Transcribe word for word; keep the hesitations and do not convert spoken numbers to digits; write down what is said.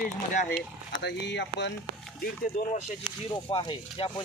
मध्ये आहे. आता ही आपण दीड ते दोन वर्षाची जी रोपं आहे ती आपण.